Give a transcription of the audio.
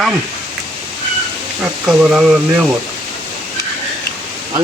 আম একেবারে আল্লাহর নিয়ামত।